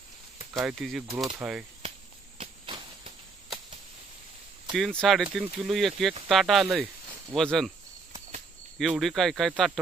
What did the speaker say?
काय तिची ग्रोथ आहे. 3-3.5 किलो एक एक ताट आलंय वजन, एवढी काय काय ताट.